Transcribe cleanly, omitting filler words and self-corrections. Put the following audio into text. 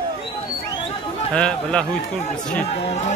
He, bila huy kur, chi.